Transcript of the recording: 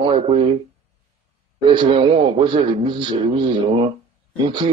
Wọ́n pé ẹsìn wọn ò pé celebrity celebrity ni wọ́n ní tí.